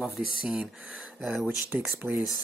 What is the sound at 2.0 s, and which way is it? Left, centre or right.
Speech, right.